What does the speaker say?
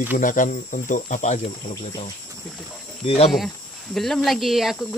Digunakan untuk apa aja, Bu, kalau boleh tahu? Ditabung? Belum lagi aku.